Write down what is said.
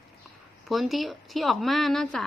ผลที่ออกมานะจ๊ะ